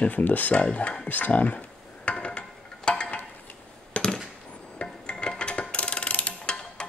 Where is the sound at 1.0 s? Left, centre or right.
Left.